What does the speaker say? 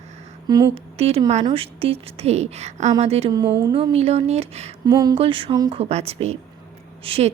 মুক্তির মানস তীর্থে আমাদের মৌন মিলনের মঙ্গল শঙ্খ বাজবে। সে।